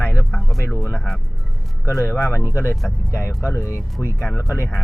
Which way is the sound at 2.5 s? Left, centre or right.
Left.